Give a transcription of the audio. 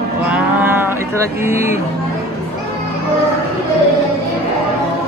Wow, itu lagi.